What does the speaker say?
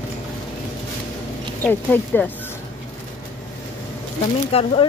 Hey, take this. También caros.